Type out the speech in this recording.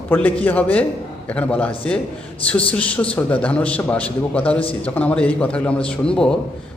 পড়লে কি হবে? এখানে বলা হয়েছে শুশ্রূষ শ্রদ্ধা ধানস্য বাসুদেব কথা রয়েছে। যখন আমরা এই কথাগুলো আমরা শুনবো,